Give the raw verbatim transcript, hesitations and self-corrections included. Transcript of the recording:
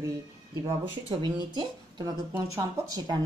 দিবে। অবশ্যই ছবির নিচে তোমাকে কোন সম্পদ সেটা।